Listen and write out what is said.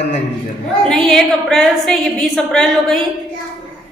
नहीं मिल रहा। नहीं, 1 अप्रैल से ये 20 अप्रैल हो गई।